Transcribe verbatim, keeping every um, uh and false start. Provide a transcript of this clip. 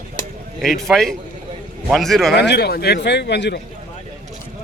Eight five one zero. One zero eight five one zero.